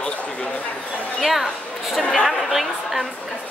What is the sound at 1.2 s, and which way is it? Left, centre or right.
A woman's voice, centre.